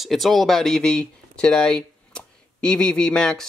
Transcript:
It's all about Eevee today. Eevee VMAX.